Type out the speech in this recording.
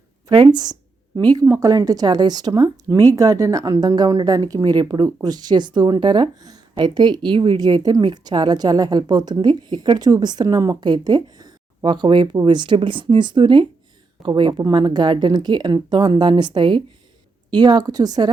Friends, మీకు మొక్కలంటే చాలా ఇష్టమా? మీ గార్డెన్ అందంగా ఉండడానికి మీరు ఎప్పుడు కృషి చేస్తూ ఉంటారా? అయితే ఈ వీడియో అయితే మీకు చాలా చాలా హెల్ప్ అవుతుంది. ఇక్కడ చూపిస్తున్న మొక్క అయితే ఒకవైపు వెజిటేబుల్స్ని ఇస్తూనే ఒకవైపు మన గార్డెన్కి ఎంతో అందాన్ని ఇస్తాయి. ఈ ఆకు చూసారా?